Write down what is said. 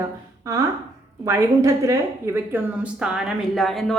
ആ വൈകുണ്ഠത്തിൽ ഇവയ്ക്കൊന്നും സ്ഥാനമില്ല എന്ന്.